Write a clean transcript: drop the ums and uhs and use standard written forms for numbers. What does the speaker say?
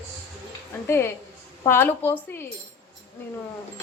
అంటే పాలు పోసి నేను.